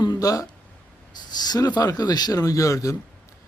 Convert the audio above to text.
Sınıf arkadaşlarımı gördüm.